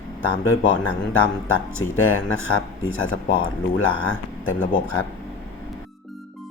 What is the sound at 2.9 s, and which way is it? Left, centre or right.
Speech, left.